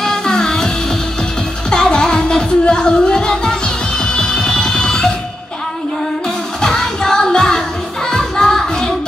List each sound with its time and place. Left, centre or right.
0.0 s music: centre
1.7 s music: centre
6.6 s music: centre